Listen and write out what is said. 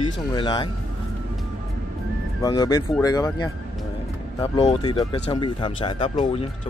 Cho người lái và người bên phụ đây các bác nhé. Táp lô thì được cái trang bị thảm trải táp lô nhé.